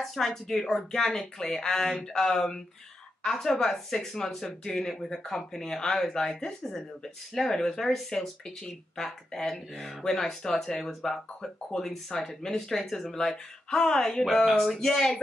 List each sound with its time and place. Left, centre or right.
0.0 s speech: centre
4.9 s speech: centre